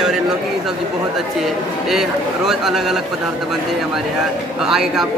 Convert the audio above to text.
और ये लौकी की सब्जी बहुत अच्छी है। ये रोज़ अलग अलग पदार्थ बनते हैं हमारे यहाँ। और आगे का आपको।